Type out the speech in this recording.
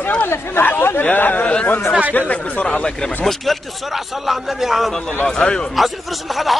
يا اخوانا مشكلتك بسرعة الله يكرمك. مشكلتي بسرعة، صلى على النبي يا عم. صلى الله عليه وسلم. أيوه. عايزين الفلوس اللي خدها.